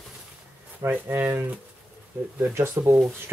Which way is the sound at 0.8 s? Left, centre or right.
Right.